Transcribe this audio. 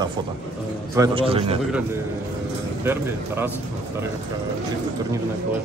Фото. Твоя точка зрения? Что выиграли дерби, это раз. Во-вторых, учитывая турнирное положение.